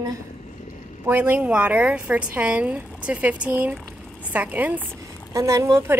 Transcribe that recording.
Boiling water for 10 to 15 seconds, and then we'll put